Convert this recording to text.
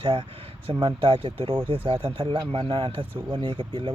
rājā, samantā caturo disā, daddallamānā aṭṭhaṃsu vane kāpilavatthave.